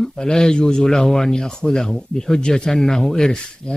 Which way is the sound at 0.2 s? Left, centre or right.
Centre.